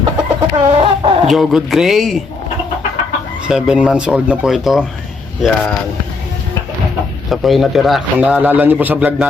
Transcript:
Joe Good Gray. 7 months old na po ito. Yan. Ito po yung natira. Kung naalala niyo po sa vlog.